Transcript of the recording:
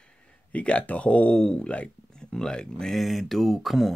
He got the whole, like, I'm like, man, dude, come on.